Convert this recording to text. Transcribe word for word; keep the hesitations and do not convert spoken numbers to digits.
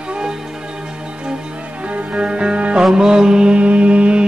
Aman.